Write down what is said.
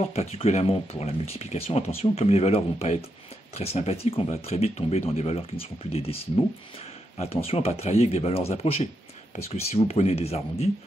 Particulièrement pour la multiplication, attention, comme les valeurs vont pas être très sympathiques, on va très vite tomber dans des valeurs qui ne seront plus des décimaux. Attention à ne pas travailler avec des valeurs approchées, parce que si vous prenez des arrondis,